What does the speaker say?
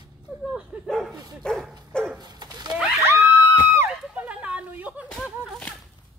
Sige, ay, ito pala na ano yun.